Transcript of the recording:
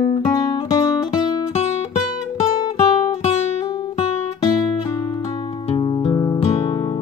(no speech)